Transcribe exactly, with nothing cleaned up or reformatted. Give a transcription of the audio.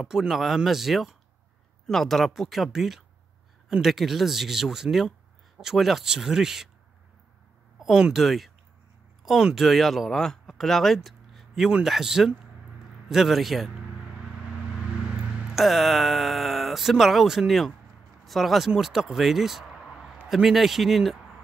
Drapeau neɣ amaziɣ neɣ drapeau kabyle, anda akken tella tzegzewt-nni, ttwaliɣ tettbrek. En deuil. En deuil alors, hein, aql-aɣ-id yiwen leḥzen d aberkan. آه ثم رغاوثني ثرغا ثمورت تقبايليت أمينا كينين.